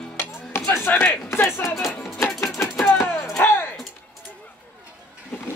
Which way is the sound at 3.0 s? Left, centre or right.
Centre.